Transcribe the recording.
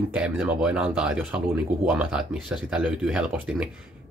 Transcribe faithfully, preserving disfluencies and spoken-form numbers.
Vinkkejä, mitä mä voin antaa, että jos haluaa niinku huomata, että missä sitä löytyy helposti, niin.